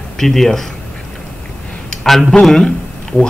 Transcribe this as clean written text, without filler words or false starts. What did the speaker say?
PDF, and boom, we